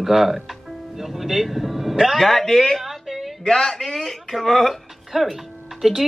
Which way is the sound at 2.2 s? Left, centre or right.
Centre.